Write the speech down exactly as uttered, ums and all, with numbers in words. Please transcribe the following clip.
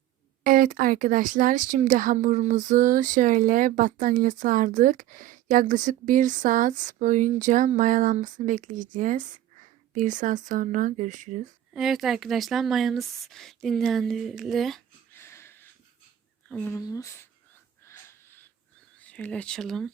Evet arkadaşlar, şimdi hamurumuzu şöyle battaniye sardık. Yaklaşık bir saat boyunca mayalanmasını bekleyeceğiz. Bir saat sonra görüşürüz. Evet arkadaşlar, mayamız dinlendirildi. Hamurumuz. Şöyle açalım.